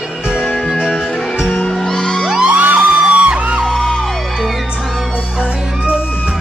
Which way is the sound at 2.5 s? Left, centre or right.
Right.